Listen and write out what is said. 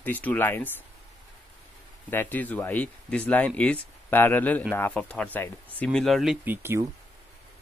These two lines. That is why this line is parallel and half of third side. Similarly, PQ.